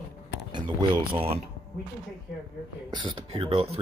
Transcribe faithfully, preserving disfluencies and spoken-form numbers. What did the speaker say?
And the wheels on. We can take care of your case. This is the Peterbilt.